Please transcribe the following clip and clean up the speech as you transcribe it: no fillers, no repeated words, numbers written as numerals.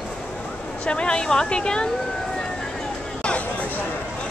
Show me how you walk again.